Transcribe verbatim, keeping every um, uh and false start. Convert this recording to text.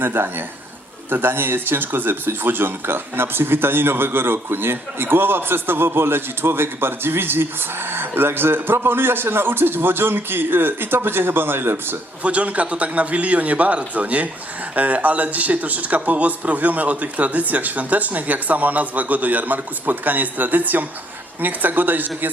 Danie. To danie je ciynżko zepsuć, wodziōnka. Na przywitanie Nowego Roku, niy? I głowa przestŏwŏ boleć, i człowiek bardzij widzi. Także proponuję sie nauczyć wodziōnki i to bydzie chyba najlepsze. Wodziōnka to tak na Wilijo niy bardzo, niy? Ale dzisiej troszeczka poôsprŏwiōmy ô tych tradycyjach świōntecznych, jak sama nazwa gŏdŏ jarmarku, spotkanie z tradycjōm. Niy chcã gŏdać, że je